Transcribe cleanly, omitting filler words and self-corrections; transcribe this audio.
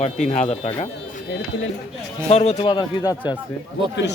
3000 টাকা। সর্বোচ্চ বাজার কি যাচ্ছে আজকে?